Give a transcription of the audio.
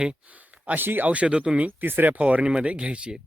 अशी औषधं तुम्ही तिसऱ्या फवारणीमध्ये घ्यायची आहेत.